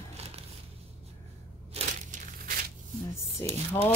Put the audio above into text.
Let's see. Hold.